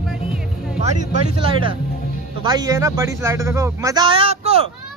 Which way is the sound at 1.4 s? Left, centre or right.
Centre.